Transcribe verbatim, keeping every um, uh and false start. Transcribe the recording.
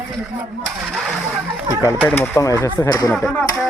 ఈ కలిపేది మొత్తం వేసేస్తే సరిపోయినట్టే.